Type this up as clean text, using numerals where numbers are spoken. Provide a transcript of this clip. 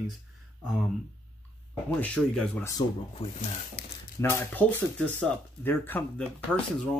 I want to show you guys what I sold real quick, man. Now I posted this up. There come the person's wrong.